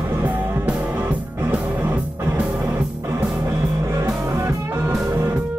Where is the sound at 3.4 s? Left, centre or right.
Right.